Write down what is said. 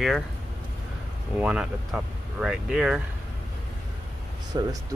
Here, one at the top right there. So let's do